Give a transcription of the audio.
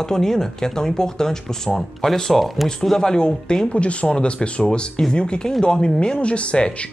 Melatonina, que é tão importante para o sono. Olha só, um estudo avaliou o tempo de sono das pessoas e viu que quem dorme menos de 7